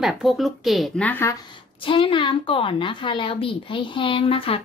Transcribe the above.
แบบพวกลูกเกดนะคะ แช่น้ำก่อนนะคะ แล้วบีบให้แห้งนะคะ